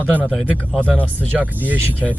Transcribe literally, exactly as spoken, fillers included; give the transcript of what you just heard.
Adana'daydık. Adana sıcak diye şikayet.